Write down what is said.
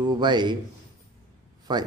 2 by 5.